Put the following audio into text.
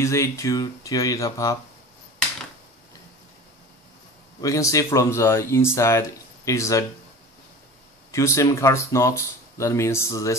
Easy to tear it apart. We can see from the inside is a two SIM card slots. That means this.